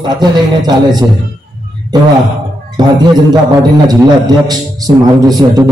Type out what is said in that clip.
સાથે લઈને ચાલે છે એવા ભારતીય જનતા પાર્ટીના જિલ્લા અધ્યક્ષ શ્રી મારુતિસિંહ.